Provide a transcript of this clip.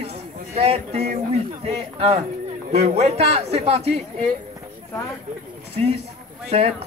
7 et 8 et 1, 2, vuelta, c'est parti. Et 5, 6, 7.